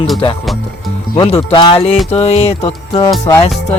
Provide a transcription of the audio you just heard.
বন্ধু তো একমাত্র বন্ধু। তাহলে তো এ তোর তো চয়েস তো।